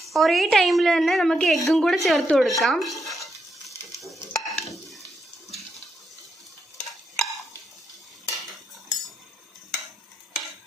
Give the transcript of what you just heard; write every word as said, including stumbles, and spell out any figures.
ഒരേ ടൈമിൽ തന്നെ നമുക്ക് എഗ്ഗും കൂടെ ചേർത്ത് കൊടുക്കാം.